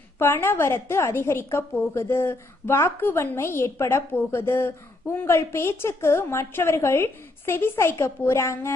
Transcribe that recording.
பணவரத்து அதிகரிக்க போகுது. வாக்குவன்மை ஏற்பட போகுது. உங்கள் பேச்சுக்கு மற்றவர்கள் செவிசாய்க்க போறாங்க.